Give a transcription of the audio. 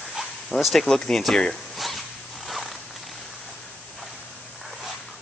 Now let's take a look at the interior.